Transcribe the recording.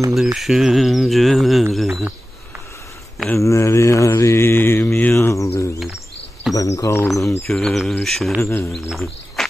Düşüncelere. Eller yarim aldı, ben kaldım köşelerde.